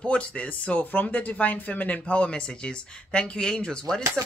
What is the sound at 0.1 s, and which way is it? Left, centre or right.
Speech, left.